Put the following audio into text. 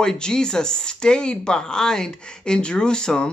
Jesus stayed behind in Jerusalem.